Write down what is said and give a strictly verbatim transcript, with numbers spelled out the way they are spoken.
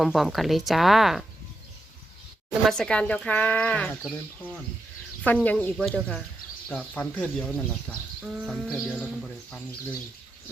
พร้อมๆกันเลยจ้า นมัสการเจ้าค่ะ จ้าเจริญพร ฟันยังอีกว่าเจ้าค่ะ ก็ฝันเทื่อเดียวนั่นล่ะจ้ะฝันเทื่อเดียวแล้วก็บ่ได้ฝันอีกเลย